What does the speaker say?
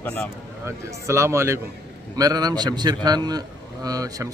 का नाम? अस्सलाम वालेकुम, मेरा नाम शमशीर खान।